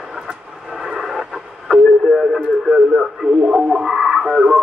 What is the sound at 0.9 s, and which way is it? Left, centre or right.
Radio, centre.